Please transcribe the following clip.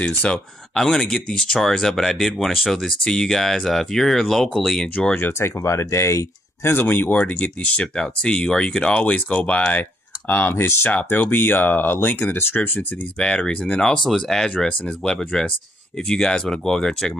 So I'm going to get these charged up, but I did want to show this to you guys. If you're here locally in Georgia, it'll take them about a day. Depends on when you order to get these shipped out to you, or you could always go by his shop. There'll be a link in the description to these batteries, and then also his address and his web address if you guys want to go over there and check him